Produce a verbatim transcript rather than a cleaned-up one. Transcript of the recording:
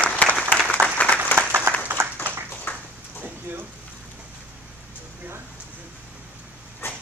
Thank you. Is it?